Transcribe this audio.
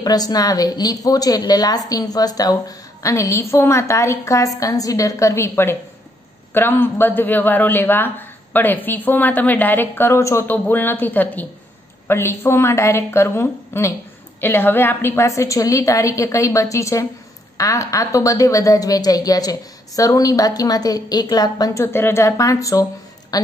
પ્રશ્ન આવે. લીફો છે એટલે last in first out, અને લીફોમાં તારીખ ખાસ કન્સિડર કરવી પડે, ક્રમબદ્ધ વ્યવહારો લેવા પડે. ફીફોમાં તમે ડાયરેક્ટ કરો છો તો ભૂલ નથી થતી, પણ લીફોમાં ડાયરેક્ટ કરવું નહીં. એટલે હવે આપણી પાસે છેલ્લી તારીખે કઈ બચી છે? આ તો બધે બધા જ વેચાઈ ગયા છે. શરૂની બાકીમાંથી 1,75,500. અને